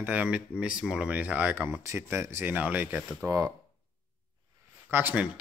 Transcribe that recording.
En tiedä, missä mulla meni se aika, mutta sitten siinä olikin, että tuo 2 minuuttia.